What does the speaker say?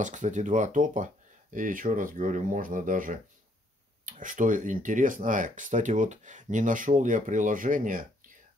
Кстати, два топа. И еще раз говорю, можно даже, что интересно. Кстати, вот не нашел я приложение.